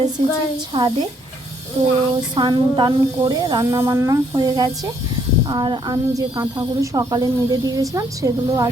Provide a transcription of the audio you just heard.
এসেছি ছাদে, তো স্নান টান করে রান্না বান্না হয়ে গেছে। আর আমি যে কাঁথাগুলো সকালে মেলে দিয়ে গেছিলাম সেগুলো।